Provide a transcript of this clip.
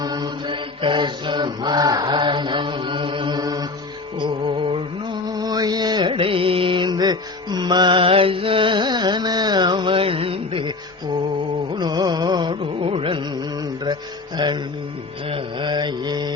கசுமானம். ஓர் நோயடைந்து மாஜனவண்டு ஊனோடுழன்ற அந்நியே.